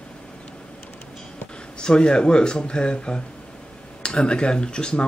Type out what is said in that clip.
So yeah, it works on paper. And again, just mount.